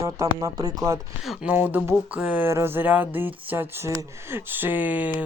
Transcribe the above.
там, наприклад, ноутбук розрядиться чи.